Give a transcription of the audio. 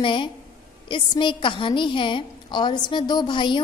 इसमें एक कहानी है और इसमें दो भाइयों।